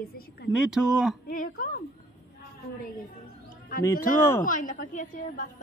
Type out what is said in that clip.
মিঠু, এরকম মিঠু। ময়না পাখি আছে।